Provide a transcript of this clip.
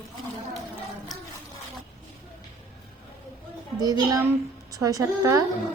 দিয়ে দিলাম 6-7টা।